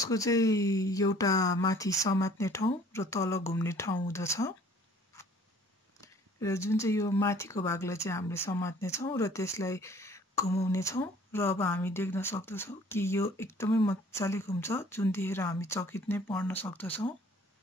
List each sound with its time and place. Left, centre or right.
0.0 s speech: centre
5.1 s tick: centre
5.9 s speech: centre